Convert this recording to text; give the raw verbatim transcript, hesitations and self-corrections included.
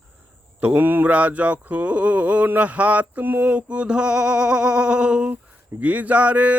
তোমরা যখন হাত মুখ ধও গিজারে।